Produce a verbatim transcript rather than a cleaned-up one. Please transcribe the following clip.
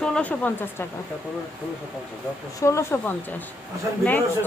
ষোলোশো পঞ্চাশ টাকা। ষোলোশো পঞ্চাশ। নেক্সট।